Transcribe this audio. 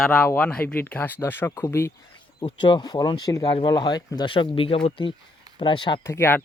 তারা one hybrid ঘাস। দর্শক, খুবই উচ্চ ফলনশীল ঘাস বলা হয়। দর্শক, বিঘাপতি প্রায় 7 থেকে 8।